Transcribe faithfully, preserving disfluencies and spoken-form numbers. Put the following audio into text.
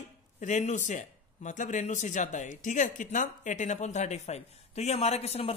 रेनू से है, मतलब रेनू से ज्यादा है, ठीक है, कितना eighteen upon thirty five. तो ये हमारा क्वेश्चन नंबर।